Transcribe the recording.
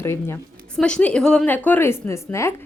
Гривня. Смачний і головне корисний снек.